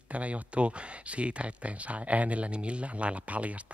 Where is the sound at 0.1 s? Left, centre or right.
Right.